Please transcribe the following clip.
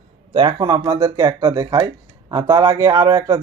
তো এখন আপনাদেরকে একটা দেখাই, আর তার আগে আরও একটা।